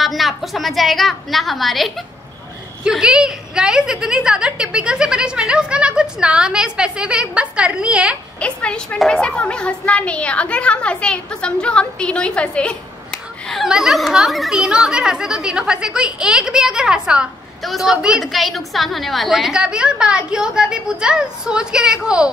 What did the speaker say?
अब ना आपको समझ आएगा ना हमारे, क्योंकि गाइस इतनी ज्यादा टिपिकल से पनिशमेंट है, उसका ना कुछ नाम है स्पेसिफिक, बस करनी है। इस पनिशमेंट में सिर्फ हमें हंसना नहीं है, अगर हम हंसे तो समझो हम तीनों ही फंसे। मतलब हम तीनों अगर हंसे तो तीनों फंसे, कोई एक भी अगर हंसा तो उसको खुद का ही नुकसान होने वाला है, खुद का भी और बाकियों का भी। पूजा सोच के देखो।